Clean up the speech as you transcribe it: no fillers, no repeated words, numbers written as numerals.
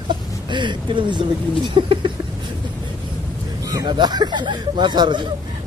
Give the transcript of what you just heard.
Kenapa bisa begini? Kenapa? Masa harus.